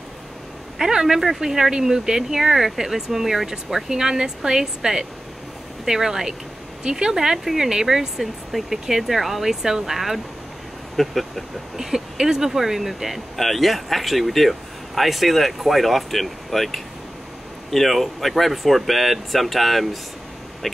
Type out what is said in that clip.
I don't remember if we had already moved in here or if it was when we were just working on this place, but they were like, do you feel bad for your neighbors since like the kids are always so loud? It was before we moved in. Yeah, actually we do. I say that quite often. Like, you know, like right before bed, sometimes.